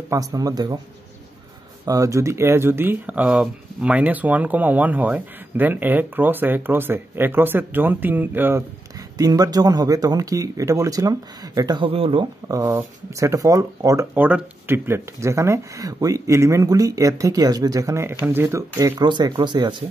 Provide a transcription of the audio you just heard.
5 নম্বর দেখো, যদি এ যদি -1, 1 হয়, then A cross A cross A, A cross A যখন তিনবার যখন হবে তখন কি এটা বলেছিলাম, এটা হবে হলো set of all order triplet, যেখানে ওই এলিমেন্টগুলি এ থেকে আসবে, যেখানে এখানে যেহেতু A cross A cross A আছে।